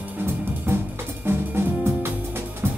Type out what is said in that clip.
(no speech)